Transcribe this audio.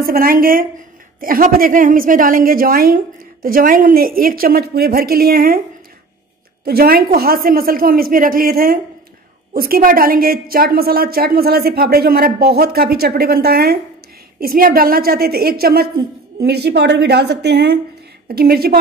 से बनाएंगे। तो यहाँ पर देख रहे हैं हम इसमें डालेंगे जवाइन। तो जवाइन हमने 1 चम्मच पूरे भर के लिए हैं। तो जवाइन को हाथ से मसल को हम इसमें रख लिए थे। उसके बाद डालेंगे चाट मसाला। चाट मसाला से फाफड़े जो हमारा बहुत काफ़ी चटपटे बनता है। इसमें आप डालना चाहते हैं तो 1 चम्मच मिर्ची पाउडर भी डाल सकते हैं, क्योंकि मिर्ची पाउडर।